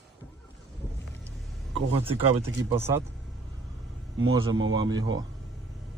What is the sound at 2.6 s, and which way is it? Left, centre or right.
Speech, centre.